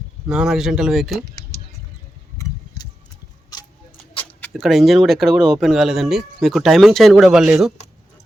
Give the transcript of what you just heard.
Non accidental vehicle. ఇక్కడ engine కూడా ఎక్కడ కూడా ఓపెన్ కాలేదండి. మీకు టైమింగ్ చైన్ కూడా పడలేదు.